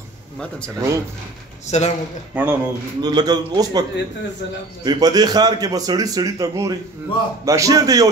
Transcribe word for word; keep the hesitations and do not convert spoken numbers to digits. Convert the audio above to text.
ما ته سلام. سلام وکړه. مړه نو لکه اوس په په دې ښار کې به سړي سړي ته ګوري. دا شعر دی یو.